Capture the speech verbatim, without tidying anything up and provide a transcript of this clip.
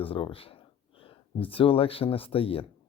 Зробиш? Від цього легше не стає.